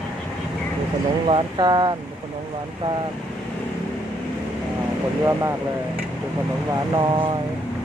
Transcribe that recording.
ดูขนมหวานกันดูขนมหวานกัน คนเยอะมากเลยดูขนมหวานหน่อย